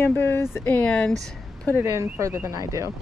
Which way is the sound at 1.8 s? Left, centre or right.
Right.